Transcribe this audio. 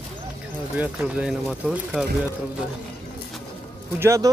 Карбюратор буда, ина моторш карбюратор буда. Ҳуҷҷат.